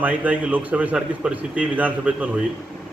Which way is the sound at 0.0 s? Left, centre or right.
Right.